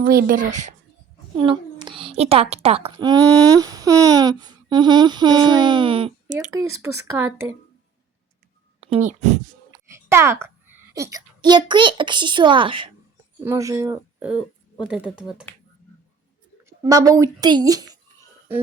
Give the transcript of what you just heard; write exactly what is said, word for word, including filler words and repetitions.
Вибереш. Ну, і так, так. Мгм. Мгм. Як її спускати? Ні. Так. Який аксесуар? Може, е, вот этот вот. Баба, уйти.